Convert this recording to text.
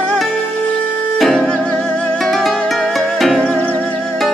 (no speech)